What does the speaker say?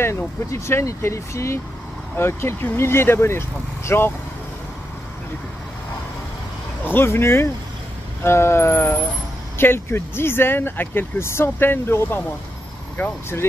Donc petite chaîne, il qualifie quelques milliers d'abonnés, je crois. Genre, revenu quelques dizaines à quelques centaines d'euros par mois. D'accord? Ça veut